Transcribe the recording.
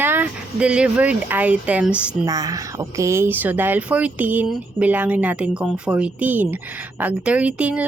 Na delivered items na. Okay? So, dahil 14, bilangin natin kung 14. Pag 13.